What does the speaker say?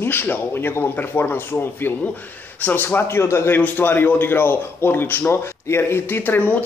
Razmišljao o njegovom performansu u ovom filmu, sam shvatio da ga je u stvari odigrao odlično, jer i ti trenuci.